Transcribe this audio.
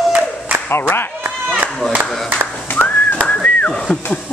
All right. Something like that.